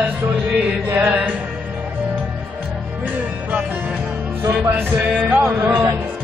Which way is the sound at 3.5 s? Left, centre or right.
Right.